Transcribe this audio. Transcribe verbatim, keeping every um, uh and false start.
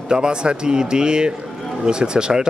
Da war es halt die Idee, wo ist jetzt der Schalter?